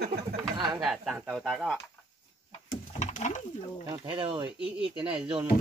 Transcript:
À, cả chẳng tàu ta có. Không thấy đâu, ít ít cái này dồn.